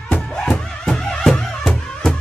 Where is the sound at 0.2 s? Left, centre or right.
Centre.